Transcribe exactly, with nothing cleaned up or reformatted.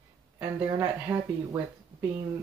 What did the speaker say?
And they're not happy with being